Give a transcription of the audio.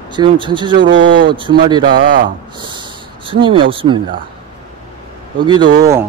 지금 전체적으로 주말이라 손님이 없습니다. 여기도.